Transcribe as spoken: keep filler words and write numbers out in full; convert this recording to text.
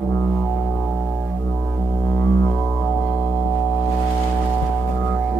(no speech)